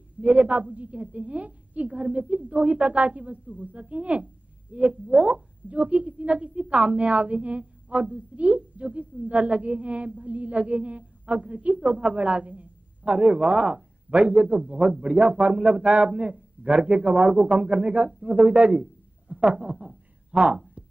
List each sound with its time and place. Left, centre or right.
0.2 s a man's voice: right
0.5 s a woman's voice: right
19.2 s a sound: right
19.5 s a man's voice: right